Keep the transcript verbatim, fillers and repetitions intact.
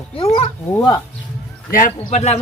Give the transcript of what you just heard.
એવું? હોવા. લે પોપટલાલ.